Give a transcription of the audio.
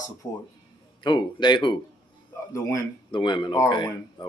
Support. Who? They who? The women. The women, okay. Our women.